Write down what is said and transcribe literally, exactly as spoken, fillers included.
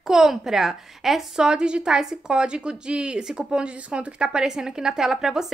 compra. É só digitar esse código de, esse cupom de desconto que tá aparecendo aqui na tela pra vocês.